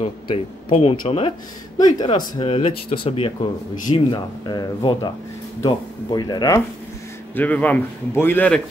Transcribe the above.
Tutaj połączone. No i teraz leci to sobie jako zimna woda do bojlera. Żeby Wam bojlerek